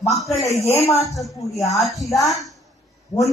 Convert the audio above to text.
மக்களை ஏமாற்றக்கூடிய ஆட்சிதான்.